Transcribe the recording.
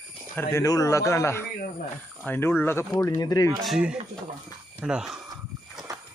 മരത്തിന്റെ ഉള്ളൊക്കെ കണ്ട, അതിന്റെ ഉള്ളൊക്കെ പൊളിഞ്ഞ് ദ്രവിച്ച് കണ്ടാ.